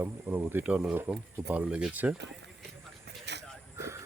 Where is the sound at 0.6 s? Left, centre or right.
Right.